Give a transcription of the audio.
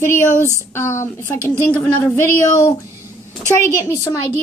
Videos. If I can think of another video, try to get me some ideas.